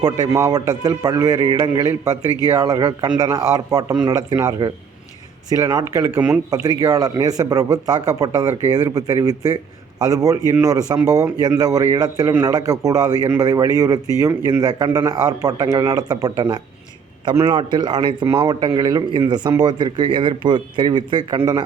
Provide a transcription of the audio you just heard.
புதுக்கோட்டை மாவட்டத்தில் பல்வேறு இடங்களில் பத்திரிகையாளர்கள் கண்டன ஆர்ப்பாட்டம் நடத்தினார்கள். சில நாட்களுக்கு முன் பத்திரிகையாளர் நேசப்பிரபு தாக்கப்பட்டதற்கு எதிர்ப்பு தெரிவித்து, அதுபோல் இன்னொரு சம்பவம் எந்த ஒரு இடத்திலும் நடக்கக்கூடாது என்பதை வலியுறுத்தியும் இந்த கண்டன ஆர்ப்பாட்டங்கள் நடத்தப்பட்டன. தமிழ்நாட்டில் அனைத்து மாவட்டங்களிலும் இந்த சம்பவத்திற்கு எதிர்ப்பு தெரிவித்து கண்டன.